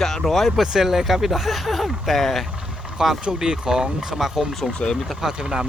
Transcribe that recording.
จะ100%เลยครับพี่น้อง แต่ความโชคดีของสมาคมส่งเสริมมิตรภาพไทยเวียดนาม